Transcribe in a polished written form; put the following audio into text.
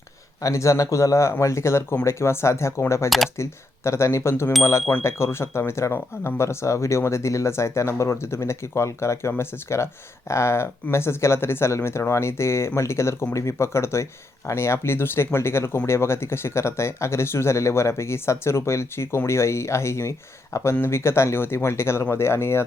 आणि ज्यांना कुणाला मल्टीकलर कोंबड्या किंवा साध्या कोंबड्या पाहिजे असतील तर त्यांनी पण तुम्ही मला कॉन्टॅक्ट करू शकता मित्रांनो. नंबर व्हिडिओमध्ये दिलेलाच आहे, त्या नंबरवरती तुम्ही नक्की कॉल करा किंवा मेसेज करा. मेसेज केला तरी चालेल मित्रांनो. आणि ते मल्टीकलर कोंबडी मी पकडतोय आणि आपली दुसरी एक मल्टीकलर कोंबडी आहे बघा, ती कशी करत आहे. अग्रेसिव्ह झालेली आहे बऱ्यापैकी. 700 रुपयाची कोंबडी आहे ही, आपण विकत आणली होती मल्टीकलरमध्ये आणि.